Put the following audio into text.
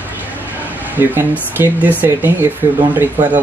You can skip this setting if you don't require the